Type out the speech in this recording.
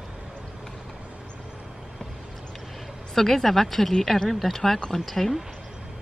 So guys, I've actually arrived at work on time.